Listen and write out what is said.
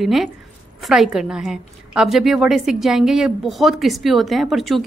इन्हें फ्राई करना है। अब जब ये वड़े सिक जाएंगे, ये बहुत क्रिस्पी होते हैं, पर चूंकि